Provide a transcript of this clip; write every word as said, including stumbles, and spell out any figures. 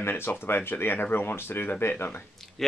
Minutes off the bench at the end. Everyone wants to do their bit, don't they?